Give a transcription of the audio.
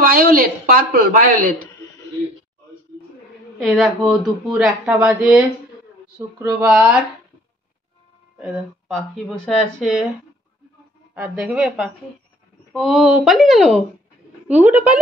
Violet, purple violet. এই দেখো দুপুর 1টা বাজে, শুক্রবার। এই দেখো পাখি বসে আছে, আর দেখবে পাখি। ও পালিয়ে গেল, কুকুরটা পালিয়ে।